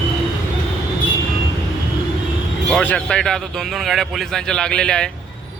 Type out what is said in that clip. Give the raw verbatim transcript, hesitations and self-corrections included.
पाहू शकता, इथं आता दोन दोन गाड्या पोलिसांच्या लागलेल्या आहे.